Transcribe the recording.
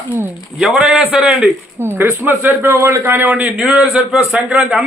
ఎవరైనా సరే అండి, క్రిస్మస్ జరిపే వాళ్ళు కానివ్వండి, న్యూ ఇయర్ జరిపే, సంక్రాంతి.